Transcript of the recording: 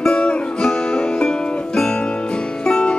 (no speech)